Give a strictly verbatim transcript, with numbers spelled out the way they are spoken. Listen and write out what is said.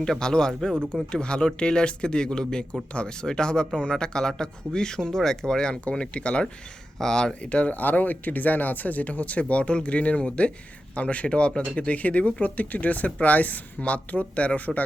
ভালো আসবে, ওরকম একটি ভালো টেলার্সকে দিয়ে এগুলো মেক করতে হবে। সো এটা হবে আপনার ওনাটা, কালারটা খুবই সুন্দর, একেবারে আনকমন একটি কালার। আর এটার আরও একটি ডিজাইন আছে যেটা হচ্ছে বটল গ্রিনের মধ্যে, আমরা সেটাও আপনাদেরকে দেখিয়ে দেবো। প্রত্যেকটি ড্রেসের প্রাইস মাত্র তেরোশো টাকা।